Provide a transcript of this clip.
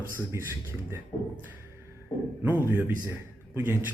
Bir şekilde. Ne oluyor bize? Bu gençler.